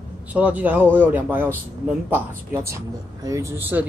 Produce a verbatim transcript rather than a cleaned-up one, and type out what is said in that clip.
收到机台后会有两把钥匙，门把是比较长的，还有一支设定。